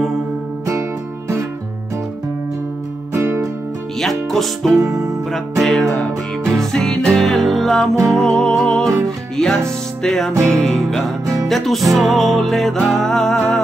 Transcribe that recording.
Y acostúmbrate a vivir sin el amor y hazte amiga de tu soledad.